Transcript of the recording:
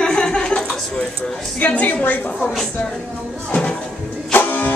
This way first. We gotta take a break before we start.